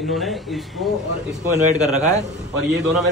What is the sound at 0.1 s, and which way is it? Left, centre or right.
Speech, centre.